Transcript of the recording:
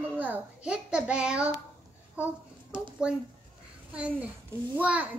Below. Hit the bell. Oh, 1, 1, 1.